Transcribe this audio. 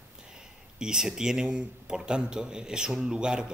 Y se tiene por tanto, es un lugar.